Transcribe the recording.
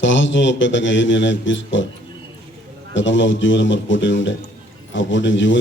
సాహసోపేతంగా ఏ నిర్ణయం తీసుకోవాలి. గతంలో జీవో నెంబర్ 14 ఉండే, ఆ 14 జీవో.